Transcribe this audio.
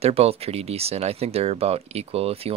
They're both pretty decent. I think they're about equal if you